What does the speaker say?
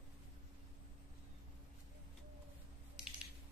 (no speech)